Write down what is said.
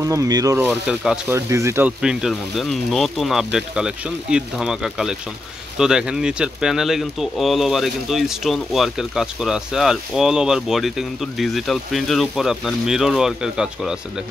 Mirror ওয়ার্কের কাজ করে ডিজিটাল প্রিন্টের মধ্যে নতুন আপডেট কালেকশন, ঈদ ধামাকা কালেকশন। তো দেখেন নিচের প্যানেলে কিন্তু অল ওভারে কিন্তু স্টোন ওয়ার্কের কাজ করা আছে, আর অল ওভার বডিতে কিন্তু ডিজিটাল প্রিন্টের উপর আপনার মিরর ওয়ার্কের কাজ করা আছে। দেখেন।